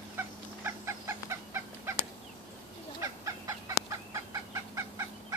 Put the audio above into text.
(no speech)